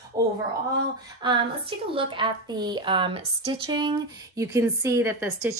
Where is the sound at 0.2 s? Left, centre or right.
Centre.